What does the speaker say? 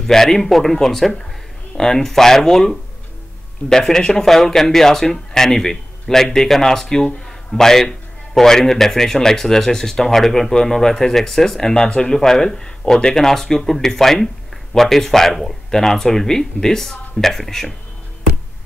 Very important concept, and firewall definition of firewall can be asked in any way. Like they can ask you by providing the definition like suggested system hardware to unauthorized access, and the answer will be firewall, or they can ask you to define what is firewall, then answer will be this definition.